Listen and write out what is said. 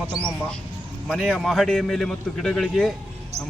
ತಮ್ಮ ಮನೆಯ ಮಹಡಿಯ ಮೇಲೆ ಮತ್ತು ಗಿಡಗಳಿಗೆ.